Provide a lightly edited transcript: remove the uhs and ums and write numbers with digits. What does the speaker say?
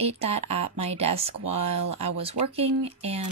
Ate that at my desk while I was working, and